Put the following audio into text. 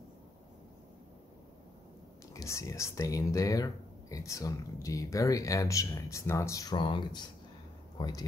You can see a stain there. It's on the very edge. It's not strong. It's quite